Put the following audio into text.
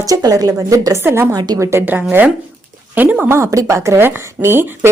பச்சை கலர்ல வந்து ட்ரெஸ் எல்லாம் மாட்டி விட்டுடுறாங்க. என்ன மாமா அப்படி பாக்குற, நீ?